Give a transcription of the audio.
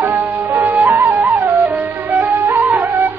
(no speech)